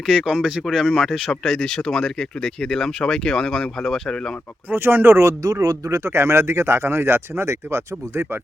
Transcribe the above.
কম বেশি করে আমি মাঠের সবটাই দৃশ্য তোমাদেরকে একটু দেখিয়ে দিলাম। সবাইকে অনেক অনেক ভালোবাসা রইল আমার পক্ষ। প্রচণ্ড রোদ্দুর, রোদ্দুরে তো ক্যামেরার দিকে তাকানোই যাচ্ছে না, দেখতে পাচ্ছ, বুঝতেই পারছো।